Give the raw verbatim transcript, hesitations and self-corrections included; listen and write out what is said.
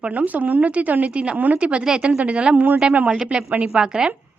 பண்ணணும். ஸோ முந்நூற்றி தொண்ணூற்றி முந்நூற்றி பத்தில் எத்தனை தொண்ணூற்றி நாலு மூணு டைம் நான் மல்டிப்ளை பண்ணி பார்க்குறேன்.